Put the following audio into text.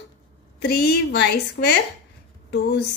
3y square 2.